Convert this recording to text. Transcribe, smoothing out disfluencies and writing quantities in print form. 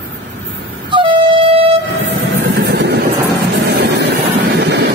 (no speech)